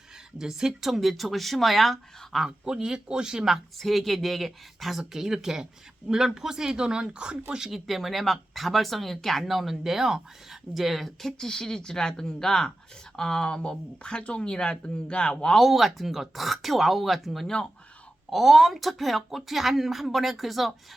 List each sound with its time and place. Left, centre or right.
0.3 s a woman's voice: centre
2.4 s speech: centre
3.5 s a woman's voice: centre; by 7.3 s right
7.7 s a woman's voice: centre; by 15.5 s left
15.5 s a woman's voice: centre